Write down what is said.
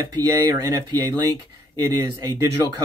NFPA or NFPA Link. It is a digital